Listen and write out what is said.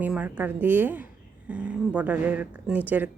Marker দিয়ে বর্ডারের নিচের।